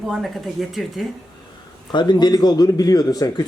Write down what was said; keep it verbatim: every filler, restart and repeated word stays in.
Bu ana kadar getirdi. Kalbin delik olduğunu biliyordun sen.